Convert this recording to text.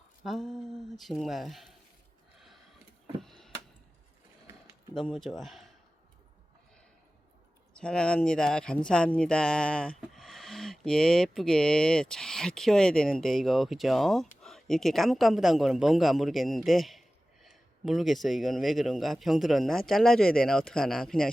아, 정말 너무 좋아. 사랑합니다. 감사합니다. 예쁘게 잘 키워야 되는데 이거, 그죠? 이렇게 까뭇까뭇한 거는 뭔가 모르겠는데 모르겠어요. 이거는 왜 그런가? 병들었나? 잘라줘야 되나? 어떡하나? 그냥.